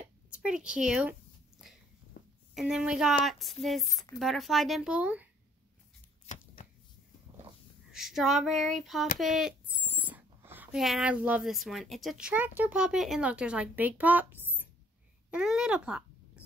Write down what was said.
It's pretty cute. And then we got this butterfly dimple. Strawberry poppets. Okay, and I love this one. It's a tractor poppet. And look, there's like big pops and little pops.